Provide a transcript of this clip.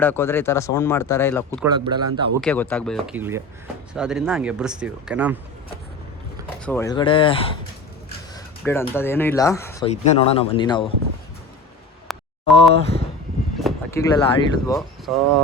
ಹೋದ್ರೆ ಈ ಥರ ಸೌಂಡ್ ಮಾಡ್ತಾರೆ, ಇಲ್ಲ ಕೂತ್ಕೊಳ್ಳೋಕೆ ಬಿಡಲ್ಲ ಅಂತ ಅವಕ್ಕೆ ಗೊತ್ತಾಗಬೇಕು ಹಕ್ಕಿಗಳಿಗೆ. ಸೊ ಅದರಿಂದ ಹಂಗೆ ಎಬ್ರಿಸ್ತೀವಿ, ಓಕೆನಾ? ಸೊ ಒಳಗಡೆ ಅಪ್ಡೇಟ್ ಅಂಥದ್ದೇನೂ ಇಲ್ಲ. ಸೊ ಇದನ್ನೇ ನೋಡೋಣ ಬನ್ನಿ ನಾವು. ಹಕ್ಕಿಗಳೆಲ್ಲ ಆಡಿ ಇಳಿದ್ವು. ಸೊ.